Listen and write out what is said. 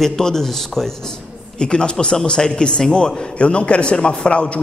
Vê todas as coisas. E que nós possamos sair aqui: Senhor, eu não quero ser uma fraude, um